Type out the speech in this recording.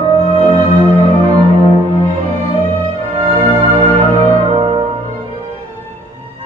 (no speech)